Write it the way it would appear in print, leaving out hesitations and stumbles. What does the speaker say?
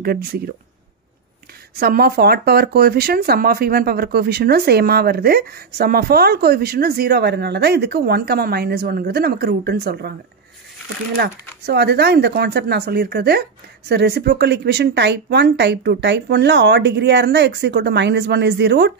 Get 0. Sum of odd power coefficient, sum of even power கோஎஃபிஷியனும் சேமாக வருது. Some of all கோஎஃபிஷியனும் zero வரனால தான் இதுக்கு 1 கமா மைனஸ் 1ங்கிறது நமக்கு ரூட்டுன்னு சொல்கிறாங்க. ஓகேங்களா? ஸோ அதுதான் இந்த கான்செப்ட் நான் சொல்லியிருக்கிறது. So reciprocal equation type 1, type 2. Type 1ல add டிகிரியாக இருந்தால் x equal to minus 1 is the root.